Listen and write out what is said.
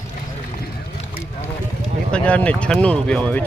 1096 રૂપિયામાં.